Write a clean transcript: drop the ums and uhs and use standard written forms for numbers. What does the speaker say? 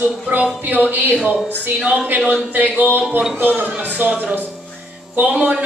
Su propio Hijo, sino que lo entregó por todos nosotros. ¿Cómo no?